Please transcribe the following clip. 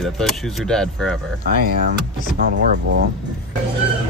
That those shoes are dead forever. I am. It smelled horrible.